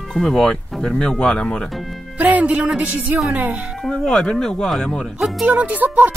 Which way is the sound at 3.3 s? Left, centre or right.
Right.